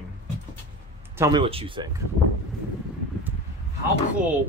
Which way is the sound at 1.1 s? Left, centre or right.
Centre.